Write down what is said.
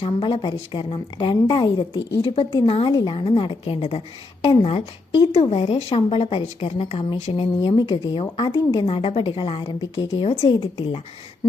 ശമ്പള പരിഷ്കരണം 2024-ലാണ് നടക്കേണ്ടത്. എന്നാൽ ഇതുവരെ ശമ്പള പരിഷ്കരണ കമ്മീഷനെ നിയമിക്കുകയോ അതിന്റെ നടപടികൾ ആരംഭിക്കുകയോ ചെയ്തിട്ടില്ല.